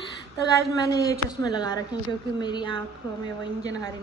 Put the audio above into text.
तो गाइस मैंने ये चश्मे लगा रखे हैं क्योंकि मेरी आंखों में वो इंजन हारी।